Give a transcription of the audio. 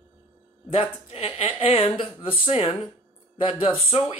That and the sin that doth so